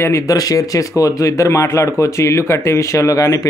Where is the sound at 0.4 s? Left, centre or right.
Left.